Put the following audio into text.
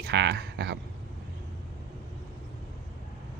ขานะครับ